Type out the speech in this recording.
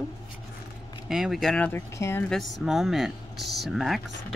And we got another canvas moment. Max.